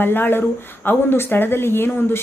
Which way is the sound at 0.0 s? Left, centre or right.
Left.